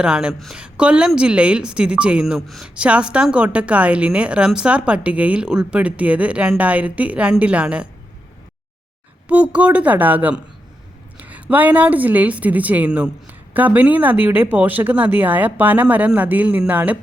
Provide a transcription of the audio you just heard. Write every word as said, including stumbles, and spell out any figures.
ആണ്. കൊല്ലം ജില്ലയിൽ സ്ഥിതി ചെയ്യുന്നു. ശാസ്താംകോട്ടക്കായലിനെ റംസാർ പട്ടികയിൽ ഉൾപ്പെടുത്തിയത് രണ്ടായിരത്തി രണ്ടിലാണ്. പൂക്കോട് തടാകം വയനാട് ജില്ലയിൽ സ്ഥിതി ചെയ്യുന്നു. കബനി നദിയുടെ പോഷക നദിയായ പനമരം നദിയിൽ നിന്നാണ്.